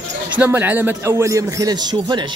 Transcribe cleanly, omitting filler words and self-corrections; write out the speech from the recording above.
شنو هما العلامات الأولية من خلال الشوفان؟